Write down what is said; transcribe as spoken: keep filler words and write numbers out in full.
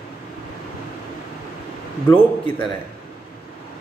Globe की तरह।